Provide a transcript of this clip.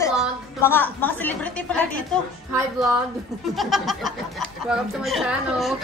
Mga celebrity pala dito. Hi, vlog. Welcome to my channel.